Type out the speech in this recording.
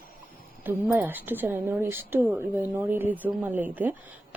ತುಂಬ ಅಷ್ಟು ಚೆನ್ನಾಗಿ ನೋಡಿ, ಇಷ್ಟು ಇವಾಗ ನೋಡಿ, ಇಲ್ಲಿ ಝೂಮಲ್ಲೇ ಇದೆ.